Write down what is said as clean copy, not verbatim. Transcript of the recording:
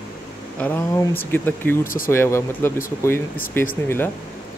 आराम से कितना क्यूट सा सोया हुआ है, मतलब इसको कोई स्पेस नहीं मिला।